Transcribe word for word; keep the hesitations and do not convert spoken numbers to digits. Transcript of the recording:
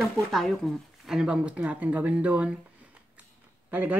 Lang po tayo kung ano bang gusto natin gawin doon. Talaga.